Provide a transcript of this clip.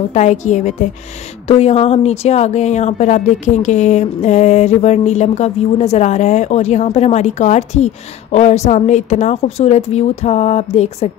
Tie किए हुए थे। तो यहाँ हम नीचे आ गए हैं। यहाँ पर आप देखें कि रिवर नीलम का व्यू नज़र आ रहा है और यहाँ पर हमारी कार थी और सामने इतना खूबसूरत व्यू था, आप देख सकते।